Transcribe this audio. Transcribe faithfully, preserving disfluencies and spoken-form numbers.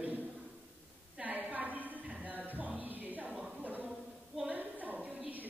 在巴基斯坦的创意学校网络中，我们早就意识。